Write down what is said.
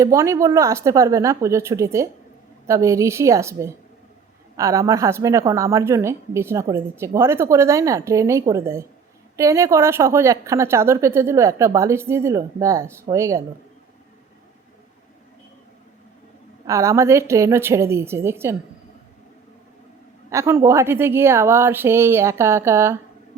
বনি বলল আসতে পারবে না পুজোর ছুটিতে, তবে ঋষি আসবে। আর আমার হাজব্যান্ড এখন আমার জন্যে বিছানা করে দিচ্ছে। ঘরে তো করে দেয় না, ট্রেনেই করে দেয়। ট্রেনে করা সহজ, একখানা চাদর পেতে দিল, একটা বালিশ দিয়ে দিল, ব্যাস হয়ে গেল। আর আমাদের ট্রেনও ছেড়ে দিয়েছে, দেখছেন। এখন গুয়াহাটিতে গিয়ে আবার সেই একা একা।